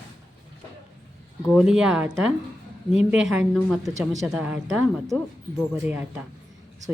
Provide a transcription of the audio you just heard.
ಗೋಲಿಯ ಆಟ, ನಿಂಬೆಹಣ್ಣು ಮತ್ತು ಚಮಚದ ಆಟ ಮತ್ತು ಬುಗುರಿ ಆಟ. ಸೊ.